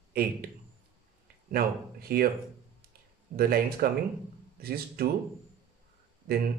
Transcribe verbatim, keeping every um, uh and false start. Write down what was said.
eight. Now here the lines coming, this is two, then.